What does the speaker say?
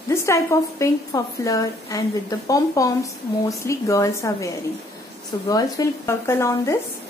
This type of pink muffler and with the pom-poms mostly girls are wearing. So girls will circle on this.